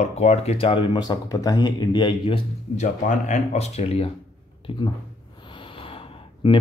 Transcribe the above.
और क्वाड के चार मेंबर्स आपको पता ही है, India, US, Japan and Australia, ठीक ना।